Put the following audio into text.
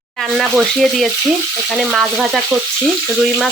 রান্না বসিয়ে দিয়েছি, এখানে মাছ ভাজা করছি, রুই মাছ।